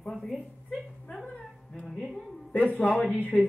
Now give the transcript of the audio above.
Posso aqui? Sim, mesmo lugar. Mesmo aqui? Pessoal, a gente fez